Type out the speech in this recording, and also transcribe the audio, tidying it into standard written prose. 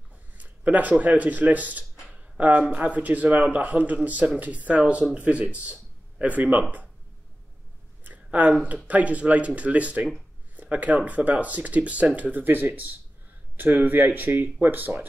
The National Heritage List averages around 170,000 visits every month. And pages relating to listing account for about 60% of the visits to the HE website.